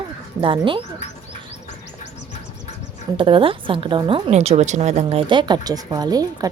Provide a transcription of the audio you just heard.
దాన్ని ఉంటుంది కదా సంక డౌను, నేను చూపించిన విధంగా అయితే కట్ చేసుకోవాలి. కట్